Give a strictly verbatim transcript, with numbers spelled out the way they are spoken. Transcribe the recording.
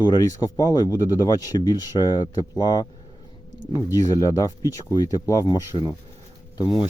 Різко впала і буде додавати ще більше тепла, ну, дізеля, да, в пічку і тепла в машину. Тому.